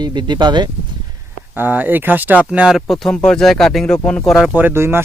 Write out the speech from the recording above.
বৃদ্ধি পাবে। এই ঘাসটা আপনার প্রথম পর্যায়ে কাটিং রোপণ করার পরে 2 মাস।